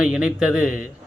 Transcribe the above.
இணைத்தது.